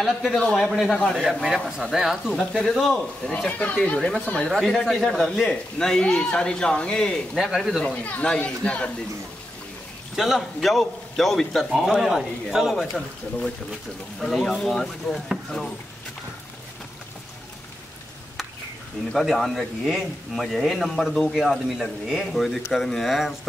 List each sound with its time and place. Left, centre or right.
0.0 s a man's voice: centre
0.4 s a man's voice: centre
0.7 s a man's voice: centre
2.3 s a man's voice: centre
3.3 s a man's voice: centre
4.5 s a man's voice: centre
7.4 s a man's voice: centre
7.8 s a man's voice: centre
10.1 s a man's voice: centre
11.7 s a man's voice: centre
14.2 s a man's voice: centre
19.1 s a man's voice: centre